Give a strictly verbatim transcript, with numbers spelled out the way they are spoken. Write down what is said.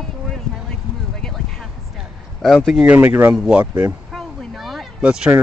Forward as my legs move. I get like half a step. I don't think you're gonna make it around the block, babe. Probably not. Let's turn.